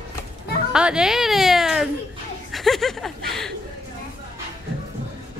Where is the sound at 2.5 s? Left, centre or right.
Centre.